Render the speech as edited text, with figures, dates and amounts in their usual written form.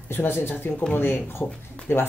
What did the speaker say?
Es una sensación como de vacío.